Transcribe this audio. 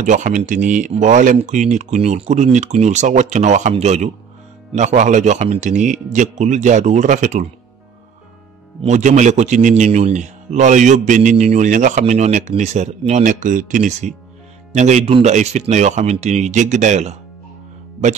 Joo xamante ni mboolem kuy nit ku ñuul, ku dul nit ku ñuul sax wàcc na waxam jooju, ndax wax la joo xamante ni jëkkul, jaaduwul, rafetul. Moo jëmale ko ci nit ñi ñuul ñi. Loola yóbbee nit ñi ñuul ñi nga xam ne ñoo nekk Niger, ñoo nekk Tunisie, ña ngay dund ay fitna yoo xamante ni jéggi dayo la. Ba.